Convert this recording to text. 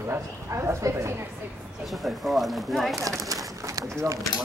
I was 15 or 16. That's what they thought, and they did. No, actually, I was 15. They did all the.